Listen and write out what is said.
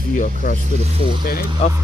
View across to the fort, innit? Of